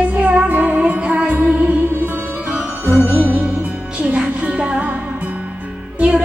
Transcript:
てあげたい。海にキラキラ。揺れ。